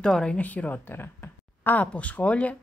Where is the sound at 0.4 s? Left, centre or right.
Left.